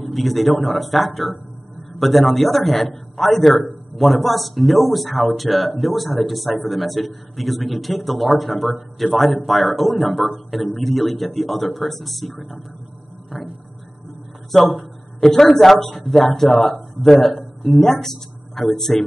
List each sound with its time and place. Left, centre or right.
0.0 s a man's voice: centre
14.5 s a man's voice: centre